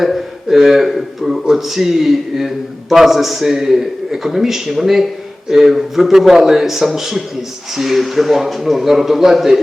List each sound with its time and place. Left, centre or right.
0.0 s a man's voice: centre